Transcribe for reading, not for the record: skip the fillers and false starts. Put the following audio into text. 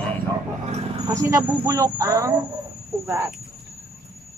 Oo. Kasi nabubulok ang ugat.